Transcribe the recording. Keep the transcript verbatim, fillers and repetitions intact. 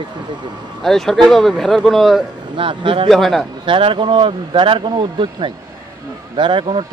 আর সরকারিভাবে ভেড়ার কোনো না, হয় না, বেড়ার কোনো বেড়ার কোনো উদ্যোগ নাই, বেড়ার কোনো।